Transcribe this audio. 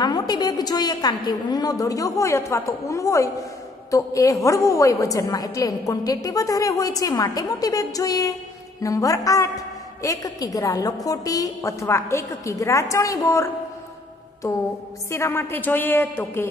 મોટી બેગ જોઈએ, કારણ કે ઊનનો દળિયો હોય અથવા તો ઊન હોય તો એ હળવું હોય વજનમાં, એટલે એની ક્વોન્ટિટી વધારે હોય છે, માટે મોટી બેગ જોઈએ. નંબર 8, 1 કિગ્રા લખોટી અથવા 1 કિગ્રા ચણીબોર. તો શેના માટે જોઈએ? તો કે